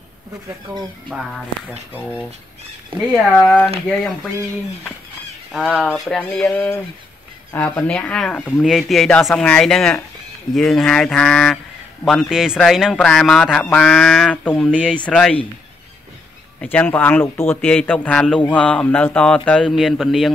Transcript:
រូបព្រះគោ បាទ រូបព្រះគោនេះនិយាយអំពីព្រះនាងបនៈទំនាយទាយដល់សប្ងៃហ្នឹង យើងហៅថាបន្ទាយស្រីហ្នឹង ប្រែមកថាបាទំនាយស្រី។ អញ្ចឹងព្រះអង្គលោកទស្សទាយទុកថា លុះអំនៅតទៅមានពនាង។